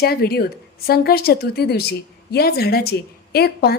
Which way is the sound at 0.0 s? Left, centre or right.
Left.